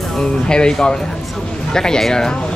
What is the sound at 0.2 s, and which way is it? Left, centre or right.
Speech, centre.